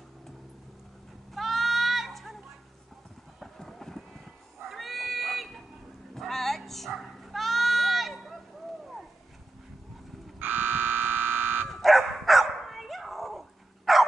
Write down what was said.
5, 3, touch, 5.